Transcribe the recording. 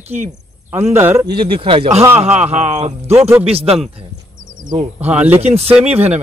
की अंदर ये जो दिख रहा है। हाँ, दो ठो विषदंत है। दो। हाँ, लेकिन सेमी वेनम।